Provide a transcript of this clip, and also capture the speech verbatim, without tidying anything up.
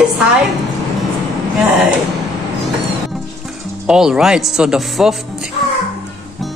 This time. Alright, so the fourth.